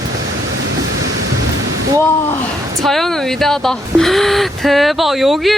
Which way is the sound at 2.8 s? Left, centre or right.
Centre.